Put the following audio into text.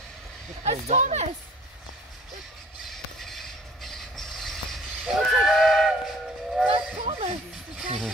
It's Thomas! That's Thomas!